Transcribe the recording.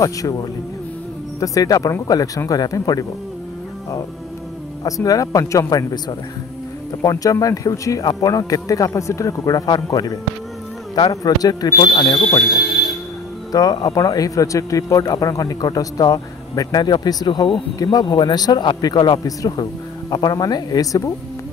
ଅଛି ବୋଲି। ତ ସେଇଟା ଆପଣଙ୍କୁ କଲେକ୍ସନ୍ କରିବା ପାଇଁ ପଡ଼ିବ। ଆସନ୍ତୁ ଜାଣିବା ପଞ୍ଚମ ପଏଣ୍ଟ ବିଷୟରେ। ତ ପଞ୍ଚମ ପଏଣ୍ଟ ହେଉଛି, ଆପଣ କେତେ କାପାସିଟିରେ କୁକୁଡ଼ା ଫାର୍ମ କରିବେ, ତା'ର ପ୍ରୋଜେକ୍ଟ ରିପୋର୍ଟ ଆଣିବାକୁ ପଡ଼ିବ। ତ ଆପଣ ଏହି ପ୍ରୋଜେକ୍ଟ ରିପୋର୍ଟ ଆପଣଙ୍କ ନିକଟସ୍ଥ ଭେଟନାରୀ ଅଫିସରୁ ହେଉ କିମ୍ବା ଭୁବନେଶ୍ୱର ଆପିକଲ ଅଫିସରୁ ହେଉ, ଆପଣମାନେ ଏସବୁ।